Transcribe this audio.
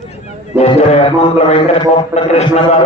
యనమందుల వెంకట కృష్ణ గారు.